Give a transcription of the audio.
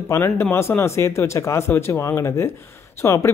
12 மாதம் நான் சேர்த்து வச்ச காசை வச்சு வாங்கினது. ஸோ அப்படி.